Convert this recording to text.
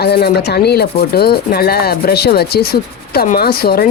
அதை நம்ம தண்ணியில் போட்டு நல்லா ப்ரெஷ்ஷை வச்சு சுத்தமாக.